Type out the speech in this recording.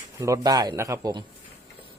รถได้นะครับผม